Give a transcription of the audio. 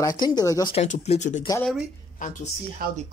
But I think they were just trying to play to the gallery and to see how the